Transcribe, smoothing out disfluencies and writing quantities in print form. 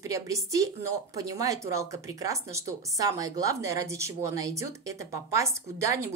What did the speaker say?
Приобрести, но понимает Уралка прекрасно, что самое главное, ради чего она идет, это попасть куда-нибудь.